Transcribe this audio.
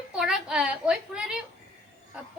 ওই ফুলেরই।